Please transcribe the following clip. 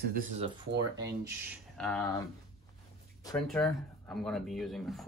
Since this is a 4-inch printer, I'm going to be using a